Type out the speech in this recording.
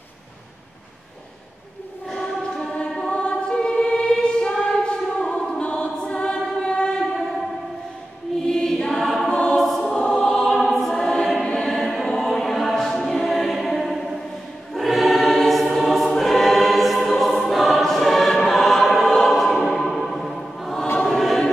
Dlaczego dzisiaj wśród nocy dnieje i jako słońce niebo jaśnieje? Chrystus, Chrystus nam się narodził, aby